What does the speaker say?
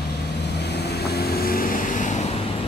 (no speech)